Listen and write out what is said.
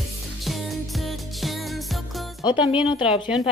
O también otra opción.